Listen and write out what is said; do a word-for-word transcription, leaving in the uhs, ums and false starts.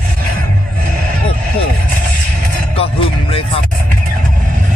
โอ้โห ก็หึมเลยครับ